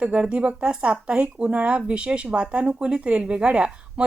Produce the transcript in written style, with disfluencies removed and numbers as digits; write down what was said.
गर्दी बघता साप्ताहिक उन्हाळा विशेष वातानुकूलित रेल्वेगाड्या.